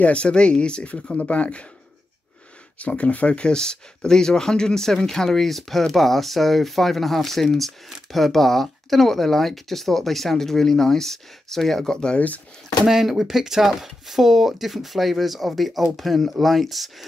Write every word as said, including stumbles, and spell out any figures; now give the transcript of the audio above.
Yeah, so these, if you look on the back, it's not gonna focus, but these are a hundred and seven calories per bar, so five and a half sins per bar. Don't know what they're like, just thought they sounded really nice. So yeah, I got those. And then we picked up four different flavors of the Alpen Lights.